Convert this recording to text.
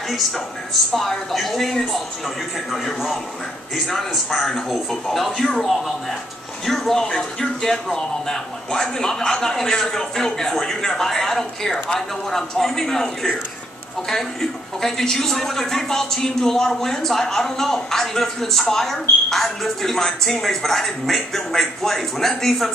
Yeast on that. Inspire the whole football team. No, you can't. No, you're wrong on that. He's not inspiring the whole football team. No, you're wrong on that. You're wrong. Okay. You're dead wrong on that one. Well, I've been on the NFL field before. You never have. I don't care. I know what I'm talking about. You mean you don't care? Okay. Okay. Did you lift the football team to a lot of wins? I don't know. I did you inspire? I lifted my teammates, but I didn't make them make plays. When that defense